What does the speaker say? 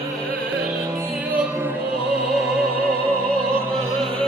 Nel mio cuore.